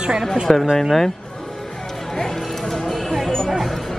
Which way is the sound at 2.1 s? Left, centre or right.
Centre.